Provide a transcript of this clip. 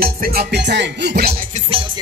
Say happy time. Would I like to see you?